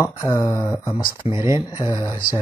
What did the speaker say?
مستثمرين.